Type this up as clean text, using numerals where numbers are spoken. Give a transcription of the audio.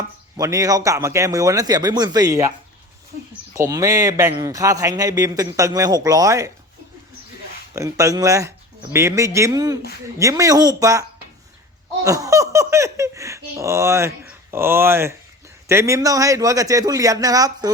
วันนี้เขากะมาแก้มือวันนั้นเสียไป14,000อ่ะ ผมไม่แบ่งค่าแทงให้บีมตึงๆเลย600ตึงๆเลย บีมนี่ยิ้ม ยิ้มไม่หุบอ่ะ โอ้ โอ้ย โอ้ย เจมิมต้องให้ดวลกับเจทุเรียนนะครับ